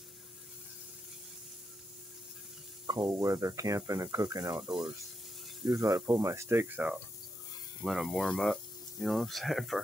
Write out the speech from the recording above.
Cold weather camping and cooking outdoors. Usually I pull my steaks out, let them warm up, you know what I'm saying, for